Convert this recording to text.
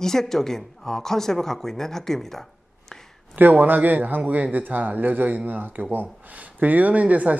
이색적인 컨셉을 갖고 있는 학교입니다. 워낙에 한국에 이제 잘 알려져 있는 학교고, 그 이유는 이제 사실.